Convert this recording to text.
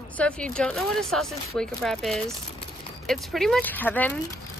So if you don't know what a sausage wake-up wrap is, it's pretty much heaven.